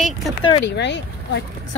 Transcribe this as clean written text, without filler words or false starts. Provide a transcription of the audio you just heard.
8 to 30, right? Like.